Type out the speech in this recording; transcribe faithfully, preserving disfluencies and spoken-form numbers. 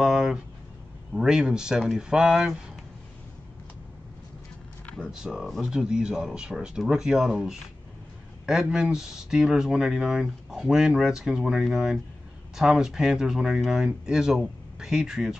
Ravens seventy-five. Let's uh, let's do these autos first. The rookie autos. Edmunds, Steelers one ninety-nine. Quinn, Redskins one ninety-nine. Thomas, Panthers one ninety-nine. Izzo, Patriots.